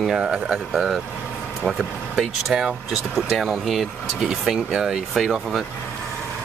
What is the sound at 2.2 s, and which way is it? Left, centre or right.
Speech, centre.